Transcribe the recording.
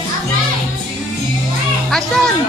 Asan?